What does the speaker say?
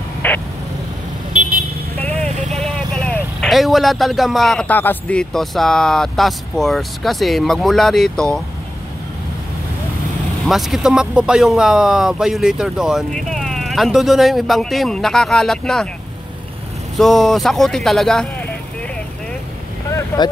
Eh wala talaga makakatakas dito sa task force kasi magmula rito, maski tumakbo pa yung violator doon, ando doon na yung ibang team, nakakalat na. So sakuti talaga.